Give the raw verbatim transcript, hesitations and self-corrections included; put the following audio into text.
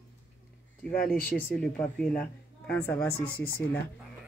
Tu vas aller chercher le papier là. Quand ça va se sécher là.